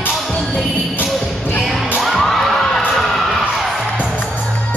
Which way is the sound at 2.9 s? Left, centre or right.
Centre.